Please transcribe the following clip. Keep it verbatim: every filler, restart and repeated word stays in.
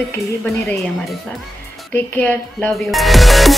के लिए बने रहिए हमारे साथ। Take care, love you.